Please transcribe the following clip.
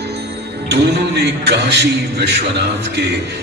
दोनों ने काशी विश्वनाथ के।